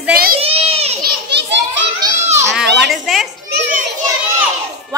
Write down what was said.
This? What is this?